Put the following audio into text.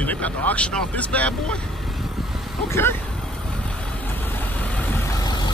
They about to auction off this bad boy? Okay.